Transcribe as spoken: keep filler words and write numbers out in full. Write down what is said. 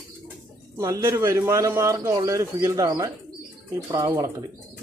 നല്ലൊരു വരുമാന മാർഗമുള്ളൊരു ഫീൽഡാണ് ഈ പ്രാവ് വളർത്തൽ.